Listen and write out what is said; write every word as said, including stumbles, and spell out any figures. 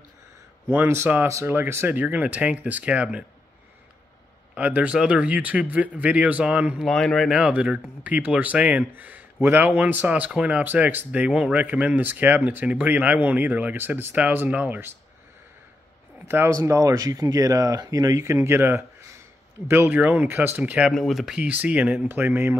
OneSauce, or like I said, you're gonna tank this cabinet. Uh, there's other YouTube vi- videos online right now that are people are saying, without OneSauce CoinOps X, they won't recommend this cabinet to anybody, and I won't either. Like I said, it's thousand dollars. thousand dollars. You can get a, you know, you can get a build your own custom cabinet with a P C in it and play MAME.